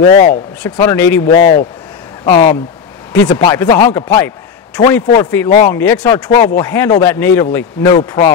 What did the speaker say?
Wall, 680 wall piece of pipe. It's a hunk of pipe, 24 feet long. The XR12 will handle that natively, no problem.